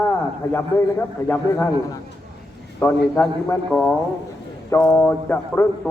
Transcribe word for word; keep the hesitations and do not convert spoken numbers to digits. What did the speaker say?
ขยับเลยนะครับ ขยับเลยท่าน ตอนนี้ทางทีมงานของจอจะเริ่ม